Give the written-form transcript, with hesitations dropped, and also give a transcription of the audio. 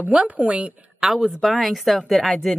At one point, I was buying stuff that I did